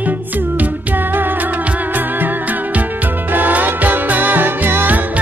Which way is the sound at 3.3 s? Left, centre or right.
Right.